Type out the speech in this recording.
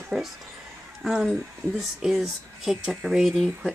This is cake decorating equipment.